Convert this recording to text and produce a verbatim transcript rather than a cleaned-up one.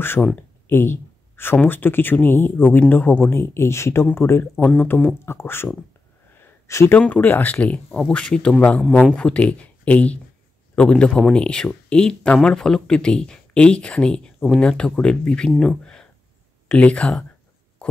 আকর্ষণ, এই সমস্ত কিছু নিয়েই রবীন্দ্র ভবনে এই সিটং ট্যুরের অন্যতম আকর্ষণ। সিটং ট্যুরে আসলে অবশ্যই তোমরা মংফুতে এই রবীন্দ্র ভবনে এসো। এই তামার ফলকটিতেই এইখানে রবীন্দ্রনাথ ঠাকুরের বিভিন্ন লেখা।